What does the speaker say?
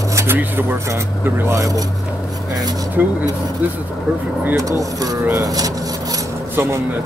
They're easy to work on, they're reliable. And two is this is the perfect vehicle for someone that